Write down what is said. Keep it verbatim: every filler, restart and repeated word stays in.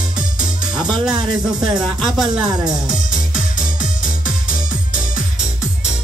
A ballare stasera, a ballare.